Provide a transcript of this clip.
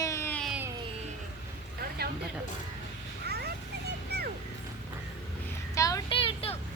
ചവിട്ടി കിട്ടും.